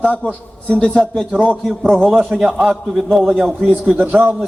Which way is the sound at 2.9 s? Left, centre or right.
Centre.